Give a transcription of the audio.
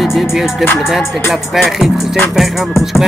Dubieus, dubbele rente. Ik laat de berg geven, gezin vergaande consequenties.